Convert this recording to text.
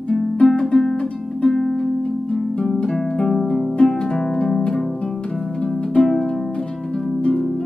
(no speech)